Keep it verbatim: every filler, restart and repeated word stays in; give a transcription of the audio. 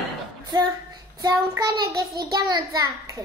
C'è un cane che si chiama Zack.